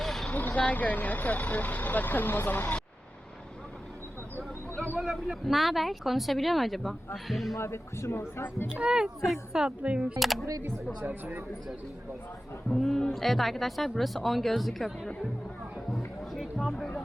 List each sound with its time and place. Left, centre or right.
0.0 s vehicle: centre
0.3 s speech: left
5.3 s speech: centre
7.5 s speech: left
8.7 s a woman's voice: centre
9.8 s speech: right
10.2 s speech: centre
11.0 s speech: right
12.7 s speech: centre
15.9 s music: centre